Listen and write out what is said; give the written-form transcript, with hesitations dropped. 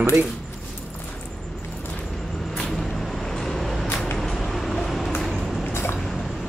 Beling.